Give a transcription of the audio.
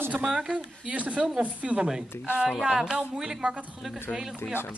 Te maken, die eerste film, of viel wel mee? Ja, wel moeilijk, maar ik had gelukkig hele goede